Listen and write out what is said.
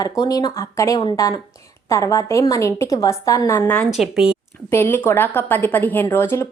వరకు నేను అక్కడే ఉంటాను, తర్వాతే మన ఇంటికి వస్తాను నాన్న అని చెప్పి పెళ్ళి కూడా ఒక 10-15 రోజులు.